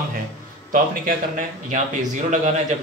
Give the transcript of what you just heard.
है। तो आपने क्या करना है, यहाँ पे 0 लगाना है। जब।